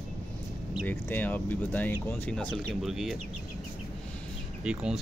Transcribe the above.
देखते हैं, आप भी बताएं कौन सी नस्ल की मुर्गी है ये, कौन।